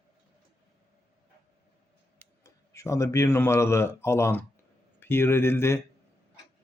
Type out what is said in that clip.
Şu anda 1 numaralı alan pair edildi.